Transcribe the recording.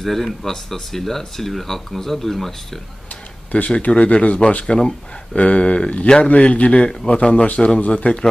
Sizlerin vasıtasıyla Silivri halkımıza duyurmak istiyorum. Teşekkür ederiz başkanım. Yerle ilgili vatandaşlarımıza tekrar